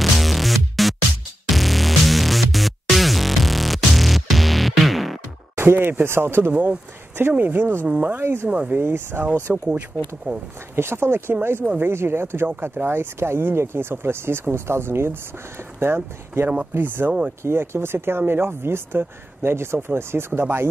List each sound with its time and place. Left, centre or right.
0.0 s music: centre
5.6 s speech: right
6.5 s speech: right
7.2 s speech: right
8.2 s speech: right
8.5 s speech: centre
8.7 s speech: right
9.7 s speech: right
10.8 s speech: right